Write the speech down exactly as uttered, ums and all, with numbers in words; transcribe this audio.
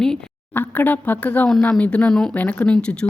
అక్కడ పక్కగా ఉన్న మిథునను వెనక నుంచి చూ.